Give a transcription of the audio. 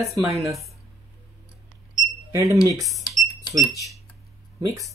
Plus minus and mix switch, mix.